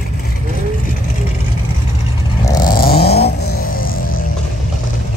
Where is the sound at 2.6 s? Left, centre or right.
Left.